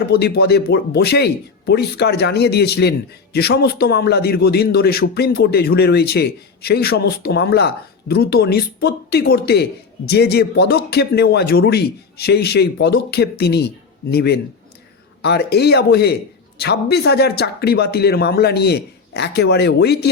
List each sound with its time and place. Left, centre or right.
0.1 s a man's voice: left